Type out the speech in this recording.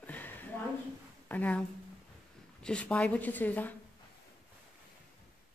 Why? I know. Just why would you do that?